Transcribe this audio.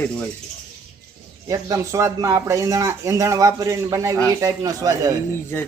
જ હોય છે. એકદમ સ્વાદમાં આપણે ઈંધણ વાપરીને બનાવી એ ટાઈપનો સ્વાદ આવે. એ જ.